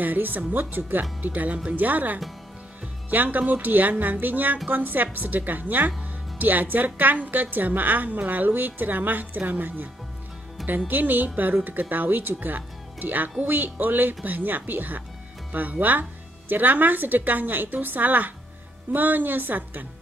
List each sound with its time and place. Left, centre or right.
0.0 s speech: right
10.9 s speech: right